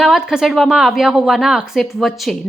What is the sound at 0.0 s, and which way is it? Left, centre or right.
A woman's voice, centre.